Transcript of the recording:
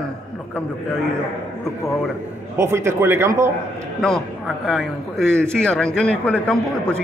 Los cambios que ha habido bruscos ahora. ¿Vos fuiste a Escuela de Campo? No, acá sí, arranqué en la Escuela de Campo, después.